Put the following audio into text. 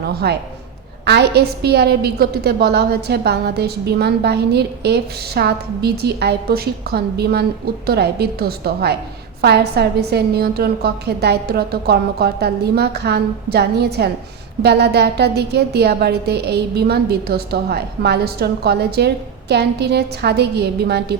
হয়। আইএসপিআর এর বিজ্ঞপ্তিতে বলা হয়েছে, বাংলাদেশ বিমান বাহিনীর F-7 BGI প্রশিক্ষণ বিমান উত্তরায় বিধ্বস্ত হয়। ফায়ার সার্ভিসের নিয়ন্ত্রণ কক্ষে দায়িত্বরত কর্মকর্তা লিমা খান জানিয়েছেন, বেলা 1:30টার দিকে দিয়াবাড়িতে এই বিমান বিধ্বস্ত হয়। মাইলস্টোন কলেজের ক্যান্টিনের ছাদে গিয়ে বিমানটি